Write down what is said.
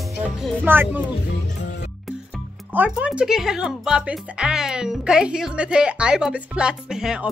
Smart move. और पहुंच चुके हैं हम वापस एंड गए हील्स में थे, आए वापस फ्लैट्स में हैं। और।